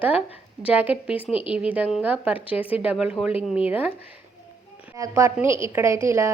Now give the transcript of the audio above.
Jacket పీస్ని ఈ విధంగా పర్చేసి డబల్ హోల్డింగ్ మీద బ్యాక్ పార్ట్ని ఇక్కడైతే ఇలా.